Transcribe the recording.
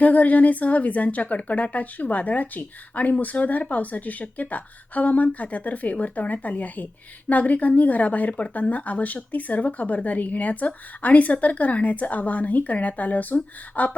मेघगर्जनेसह विजांच्या कडकडाटाची, वादळाची आणि मुसळधार पावसाची शक्यता हवामान खात्यातर्फे वर्तवण्यात आली आहे. नागरिकांनी घराबाहेर पडताना आवश्यक ती सर्व खबरदारी घेण्याचं आणि सतर्क राहण्याचं आवाहनही करण्यात आलं असून.